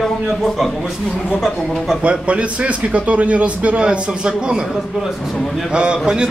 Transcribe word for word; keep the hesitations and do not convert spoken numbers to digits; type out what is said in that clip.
Я вам не адвокат, вам если нужен адвокат, вам адвокат. По- Полицейский, который не разбирается в законах, Я разбираюсь, он не а, обязан.